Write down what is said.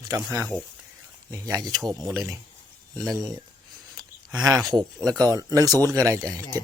กับ 56 นี่ยายจะชอบหมดเลยนี่ 156 แล้วก็ 10 คืออะไรจ๊ะ